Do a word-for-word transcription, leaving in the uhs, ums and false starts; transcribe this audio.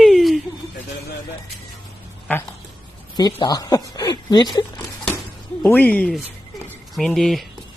อ่ะ ฟิตเหรอ ฟิต อุ้ย มีนดี